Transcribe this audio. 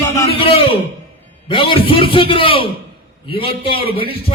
ದುಡಿದ್ರು, ಬೆವರು ಸುರಿಸಿದ್ರು. ಇವತ್ತು ಅವರು ಬಲಿಷ್ಠ.